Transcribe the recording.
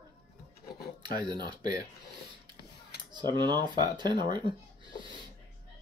That is a nice beer. 7.5 out of 10, I reckon.